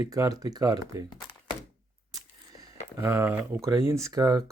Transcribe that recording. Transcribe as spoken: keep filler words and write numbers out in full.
Карти, карти. А, Українська.